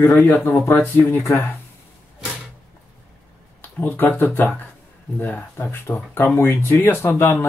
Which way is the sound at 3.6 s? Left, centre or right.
Left.